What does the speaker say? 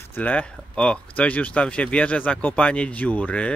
W tle. O, ktoś już tam się bierze za kopanie dziury.